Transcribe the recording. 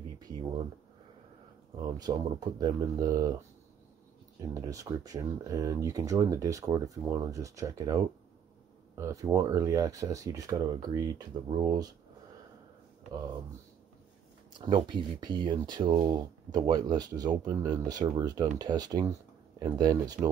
PvP one. So I'm going to put them in the description, and you can join the Discord if you want to just check it out. If you want early access, you just got to agree to the rules. No PvP until the whitelist is open and the server is done testing, and then it's no